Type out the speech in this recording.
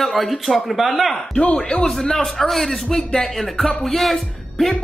Are you talking about now? Dude, it was announced earlier this week that in a couple years, people